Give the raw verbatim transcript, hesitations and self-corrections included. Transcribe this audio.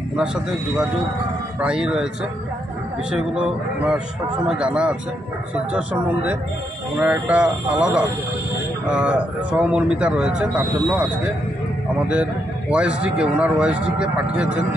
ওনার সাথে যোগাযোগ প্রায়ই রয়েছে, বিষয়গুলো ওনার সবসময় জানা আছে। শিলচর সম্বন্ধে ওনার একটা আলাদা সহমর্মিতা রয়েছে, তার জন্য আজকে আমাদের ওএসডিকে, ওনার ওএসডিকে পাঠিয়েছেন।